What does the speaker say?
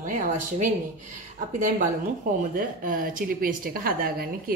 අවශ්‍ය වෙන්නේ. අපි දැන් බලමු කොහොමද චිලි පේස්ට් එක හදාගන්නේ කියලා.